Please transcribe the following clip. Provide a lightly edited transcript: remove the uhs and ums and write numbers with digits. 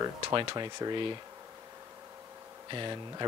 2023, and I